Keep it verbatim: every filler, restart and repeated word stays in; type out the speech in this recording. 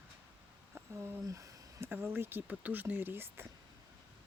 Великий потужний ріст.